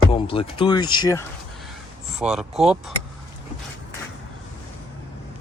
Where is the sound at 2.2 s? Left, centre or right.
Centre.